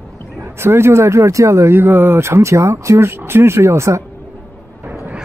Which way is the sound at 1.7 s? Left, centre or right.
Right.